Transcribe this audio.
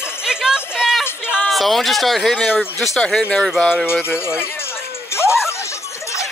It goes fast, y'all. Someone just start hitting everybody with it. Like.